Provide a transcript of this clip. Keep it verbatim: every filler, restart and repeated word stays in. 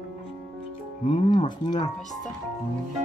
음, 맛있네. 맛있어? 음.